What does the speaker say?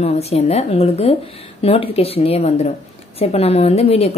அவசியம் இல்லை, உங்களுக்கு நோட்டிஃபிகேஷன்லேயே வந்துடும். ஸோ இப்போ நம்ம வந்து வீடியோ.